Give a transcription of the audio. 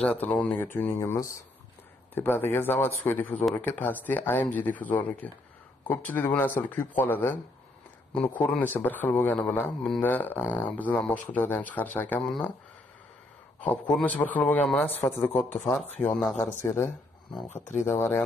Отражатель o'rniga tuningimiz. Tepadagi заводской difuzorniki, pastki AMG difuzorniki. Ko'pchilikda bu narsalar kuyib qoladi. Buni ko'rinishi bir xil bo'lgani bilan bunda bizdan boshqa joyda ham chiqarishar ekan buni. Xo'p, ko'rinishi bir xil bo'lgani bilan sifatida katta farq. Yondan qarasanglar, mana bunaqa 3D variant.